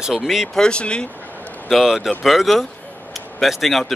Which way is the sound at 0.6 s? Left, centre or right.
Centre.